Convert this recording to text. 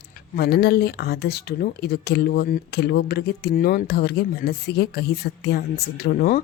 ಮನೆಯಲ್ಲಿ ಆದಷ್ಟು ಇದು ಕೆಲವೊಬ್ಬರಿಗೆ ತಿನ್ನೋಂಥವ್ರಿಗೆ ಮನಸ್ಸಿಗೆ ಕಹಿ ಸತ್ಯ ಅನಿಸಿದ್ರು.